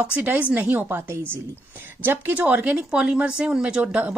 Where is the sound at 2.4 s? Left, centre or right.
Centre.